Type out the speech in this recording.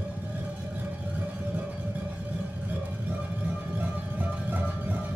(no speech)